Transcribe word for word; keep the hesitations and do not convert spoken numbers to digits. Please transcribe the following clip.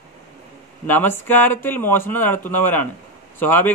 നമസ്കാരത്തിൽ മോഷണം നടത്തുന്നവരാണ്. സ്വഹാബികൾ.